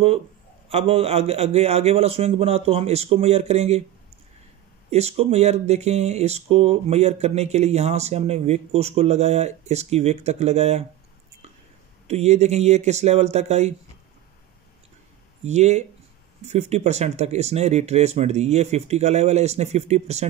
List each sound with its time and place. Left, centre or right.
0.7 s speech: right
4.9 s speech: right
12.1 s speech: right
15.4 s speech: right